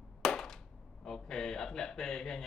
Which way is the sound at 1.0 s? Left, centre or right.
Centre.